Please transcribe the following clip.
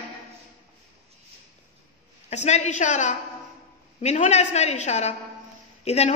أسماء الإشارة، من هنا أسماء الإشارة. إذا.